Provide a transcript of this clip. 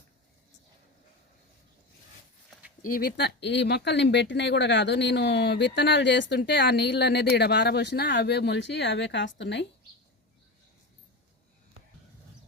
ఈ మొక్కలు నేను పెట్టినవి కూడా కాదు, నేను విత్తనాలు చేస్తుంటే ఆ నీళ్ళు అనేది ఇక్కడ బారబోసిన అవే మొలిచి అవే కాస్తున్నాయి.